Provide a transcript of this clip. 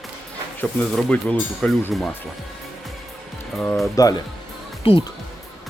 Щоб не зробити велику калюжу масла. Далі. Тут.